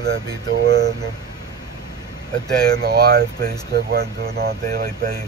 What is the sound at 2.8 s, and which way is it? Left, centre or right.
Speech, right.